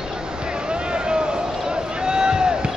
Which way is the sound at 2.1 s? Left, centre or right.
Centre.